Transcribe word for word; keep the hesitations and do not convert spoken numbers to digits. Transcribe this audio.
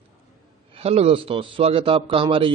Hello दोस्तों, स्वागत है आपका हमारे।